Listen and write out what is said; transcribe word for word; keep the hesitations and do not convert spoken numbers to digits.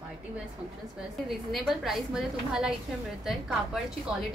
Party wears, functions wears reasonable प्राईसमध्ये तुम्हाला इथे मिळतंय. कापडची क्वालिटी.